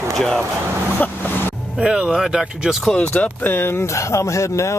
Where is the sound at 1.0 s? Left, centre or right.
Left.